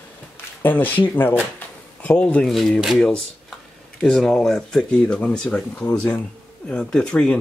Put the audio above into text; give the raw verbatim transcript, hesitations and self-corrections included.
And the sheet metal holding the wheels isn't all that thick either. Let me see if I can close in. Uh, they're three inch.